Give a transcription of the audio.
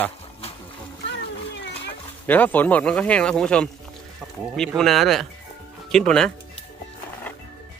เดี๋ยวถ้าฝนหมดมันก็แห้งแล้วคุณผู้ชม มีปูนาด้วย กินปูนา